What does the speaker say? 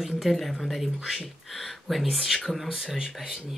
Vinted là avant d'aller me coucher. Ouais, mais si je commence, j'ai pas fini.